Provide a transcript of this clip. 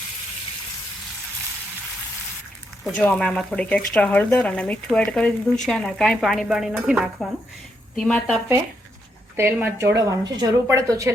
તો જો, અમે આમાં થોડીક એક્સ્ટ્રા હળદર અને મીઠું એડ કરી દીધું છે અને કાંઈ પાણી બાણી નથી નાખવાનું. ધીમા તાપે તેલમાં જ જોડવાનું છે. જરૂર પડે તો છેલ્લે.